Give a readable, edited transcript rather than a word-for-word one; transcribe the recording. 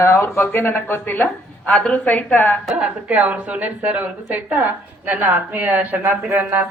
ಅವ್ರ ಬಗ್ಗೆ ನನಗೆ ಗೊತ್ತಿಲ್ಲ, ಆದ್ರೂ ಸಹಿತ ಅದಕ್ಕೆ ಅವ್ರ ಸುನೀಲ್ ಸರ್ ಅವ್ರಿಗೂ ಸಹಿತ ನನ್ನ ಆತ್ಮೀಯ ಶರಣಾರ್ಥಿಗಳನ್ನ.